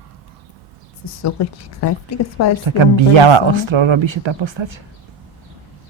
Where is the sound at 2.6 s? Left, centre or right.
Right.